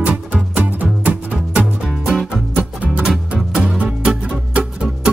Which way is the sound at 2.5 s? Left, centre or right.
Right.